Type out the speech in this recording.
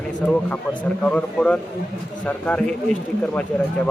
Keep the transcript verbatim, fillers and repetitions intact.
सर्व खापर सरकारवर फोडत सरकार हे एस टी कर्मचाऱ्यांच्या.